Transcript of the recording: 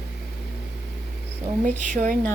So, make sure na